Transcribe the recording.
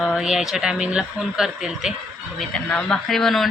यायच्या टायमिंगला फोन करतील ते, मग मी त्यांना भाकरी बनवून.